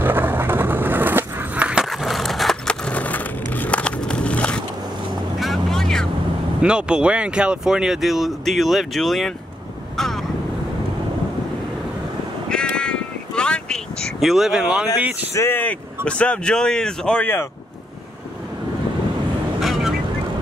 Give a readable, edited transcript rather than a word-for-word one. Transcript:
California. No, but where in California do you live, Julian? Oh. Long Beach. You live in Long Beach? Sick. What's up, Julian? It's Oreo.